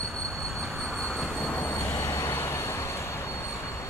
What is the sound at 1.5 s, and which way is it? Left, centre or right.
Train, left.